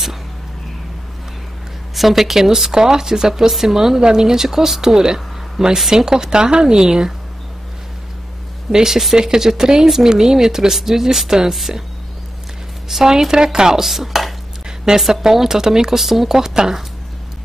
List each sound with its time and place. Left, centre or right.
2.0 s speech: centre
8.7 s speech: centre
12.8 s speech: centre